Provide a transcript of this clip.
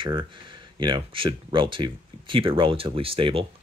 You know, should keep it relatively stable.